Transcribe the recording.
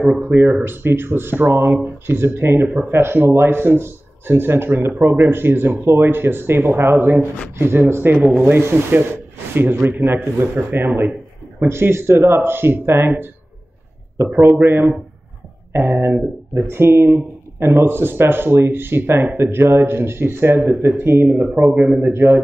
Were clear, her speech was strong. She's obtained a professional license since entering the program. She is employed, she has stable housing, she's in a stable relationship, she has reconnected with her family. When she stood up, she thanked the program and the team, and most especially, she thanked the judge, and she said that the team and the program and the judge